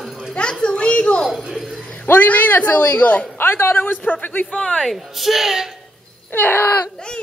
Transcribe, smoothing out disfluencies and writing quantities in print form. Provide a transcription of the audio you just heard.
That's illegal. What do you mean that's illegal? I thought it was perfectly fine. Shit! Yeah.